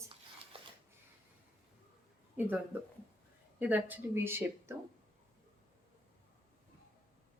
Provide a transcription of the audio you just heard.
ಇದೊಂದು, ಇದು actually we ಶೇಪ್ದು.